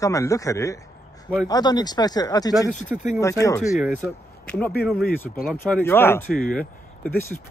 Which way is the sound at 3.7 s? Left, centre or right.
Centre.